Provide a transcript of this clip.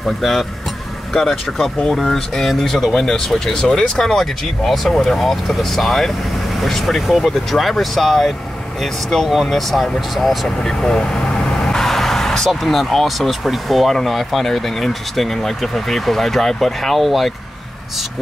Like that. Got extra cup holders, and these are the window switches. So it is kind of like a Jeep also, where they're off to the side, which is pretty cool. But the driver's side is still on this side, which is also pretty cool. Something that also is pretty cool, I don't know, I find everything interesting in like different vehicles I drive, but how like